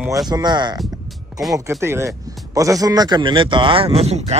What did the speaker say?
Como es una... ¿Cómo? ¿Qué te diré? Pues es una camioneta, ¿va? No es un carro.